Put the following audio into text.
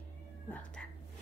Well done.